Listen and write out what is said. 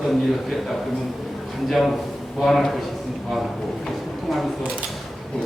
어떤 일을 하겠다 그러면 관장으로 보완할 것이 있으면 보완하고 이렇게 소통하면서 하고.